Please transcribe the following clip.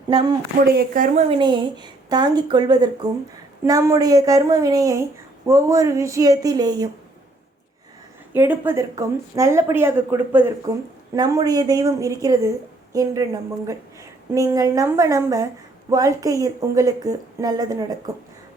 நம்முடைய கர்ம வினையை தாங்கிக் கொள்வதற்கும் நம்முடைய கர்ம வினையை ஒவ்வொரு விஷயத்திலேயும் எடுப்பதற்கும் நல்லபடியாக கொடுப்பதற்கும் நம்முடைய தெய்வம் இருக்கிறது என்று நம்புங்கள். நீங்கள் நம்ப நம்ப வாழ்க்கையில் உங்களுக்கு நல்லது நடக்கும்.